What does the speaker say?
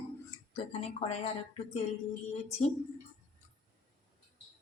তো এখানে কড়াইয়ে আর একটু তেল দিয়ে দিয়েছি।